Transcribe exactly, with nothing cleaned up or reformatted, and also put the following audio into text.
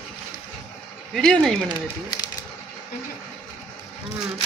Video नहीं बनावे तू। हम्म।